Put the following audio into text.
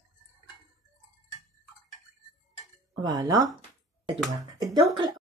Voilà. اذواق. الذوق.